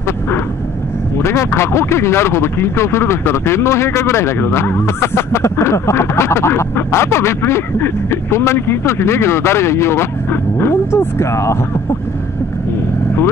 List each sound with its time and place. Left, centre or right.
1.2 s speech: left